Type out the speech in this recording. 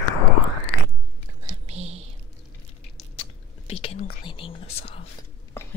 Let me begin cleaning this off.